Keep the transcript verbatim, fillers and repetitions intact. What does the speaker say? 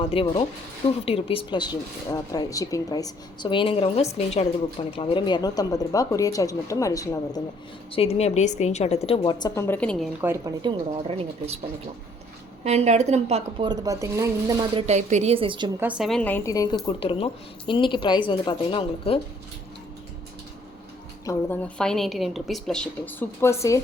மாதிரி வரும். Two fifty rupees plus pri shipping price. So வேணுங்கிறவங்க ஸ்க்ரீன்ஷாட் எடுத்து புக் பண்ணிக்கலாம். வெறும் இரநூத்தம்பது ரூபா, கொரியர் சார்ஜ் மட்டும் அடிஷ்னலாக வருதுங்க. ஸோ இதுவுமே அப்படியே ஸ்க்ரீன்ஷாட் எடுத்துகிட்டு வாட்ஸ்அப் நம்பருக்கு நீங்கள் என்கொயரி பண்ணிவிட்டு உங்களோட ஆர்டரை நீங்கள் ப்ளேஸ் பண்ணிக்கலாம். அண்ட் அடுத்து நம்ம பார்க்க போகிறது பார்த்தீங்கன்னா இந்த மாதிரி டைப் பெரிய size jhumka seven ninety நைனுக்கு கொடுத்துருந்தோம். இன்றைக்கி ப்ரைஸ் வந்து பார்த்தீங்கன்னா உங்களுக்கு அவ்வளோதாங்க, five ninety nine rupees plus shipping. Super sale.